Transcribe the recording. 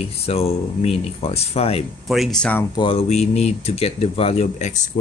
So mean equals 5. For example, we need to get the value of x squared.